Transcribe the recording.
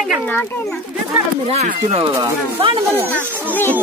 తీసుకున్నావు కదా.